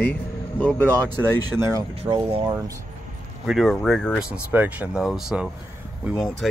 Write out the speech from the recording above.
A little bit of oxidation there on control arms. We do a rigorous inspection though, so we won't take.